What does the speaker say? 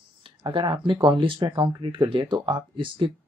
अगर आपने कॉइनलिस्ट पे अकाउंट क्रिएट कर लिया तो आप इसके